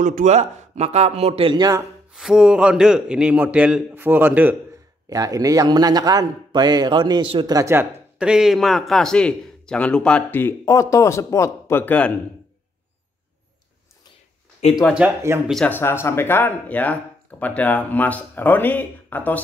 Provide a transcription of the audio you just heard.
Maka modelnya Furonde. Ini model Furonde. Ya, ini yang menanyakan by Roni Sudrajat. Terima kasih. Jangan lupa di Otosport Bagan. Itu aja yang bisa saya sampaikan ya kepada Mas Roni atau.